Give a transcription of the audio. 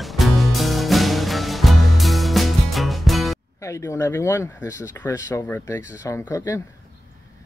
How you doing, everyone? This is Chris over at Biggs' Home Cooking.